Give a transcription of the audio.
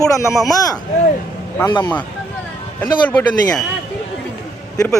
கூட வந்தம்மாம்மா? நான் தான்மா. எந்த கோயில் போயிட்டு வந்தீங்க? திருப்பதி.